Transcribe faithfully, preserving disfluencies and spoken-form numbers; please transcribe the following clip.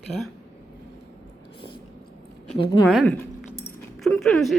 이렇게. 요즘엔 춤추는.